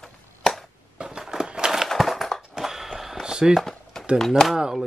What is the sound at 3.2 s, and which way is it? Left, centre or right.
Firecracker, centre.